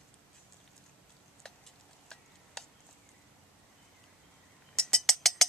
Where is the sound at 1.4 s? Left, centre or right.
Centre.